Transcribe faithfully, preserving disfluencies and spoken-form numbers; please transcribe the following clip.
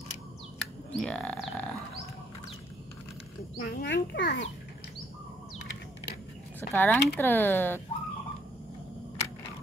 Ya. Sekarang truk.